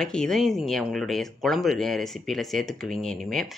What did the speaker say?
இதையும் நீங்கள் உங்களுடைய குழம்பு ரெசிப்பியில் சேர்த்துக்குவீங்க இனிமேல்.